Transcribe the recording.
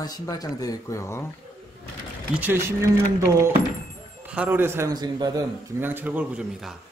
신발장 되어 있고요. 2016년도 8월에 사용 승인받은 경량철골 구조입니다.